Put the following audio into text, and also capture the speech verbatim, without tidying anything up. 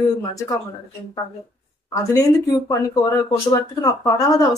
மஞ்சக்காமலை இருக்குன்ட்டாங்க. அதுலேருந்து க்யூர் பண்ணி கொர கொண்டு வரதுக்கு நான் படாத.